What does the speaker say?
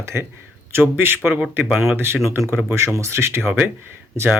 সাথে 24 পরবর্তী বাংলাদেশে নতুন করে বৈষম্য সৃষ্টি হবে, যা।